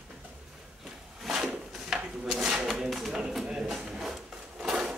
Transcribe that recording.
Tu będzie trzeba więcej.